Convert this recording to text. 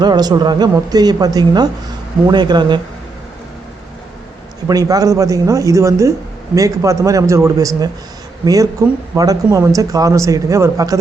விலை சொல்கிறாங்க. மொத்த ஏரியா பார்த்தீங்கன்னா 3 ஏக்கராங்க. இப்போ நீங்கள் பார்க்குறது பார்த்தீங்கன்னா இது வந்து மேற்கு பார்த்த மாதிரி அமைஞ்ச ரோடு பேசுங்க. மேற்கும் வடக்கும் அமைஞ்ச கார்னர் சைடுங்க. ஒரு பக்கத்தில்.